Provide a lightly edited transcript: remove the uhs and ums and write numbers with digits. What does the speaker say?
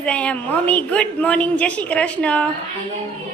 અહીંયા mummy, good morning, જય શ્રી કૃષ્ણ.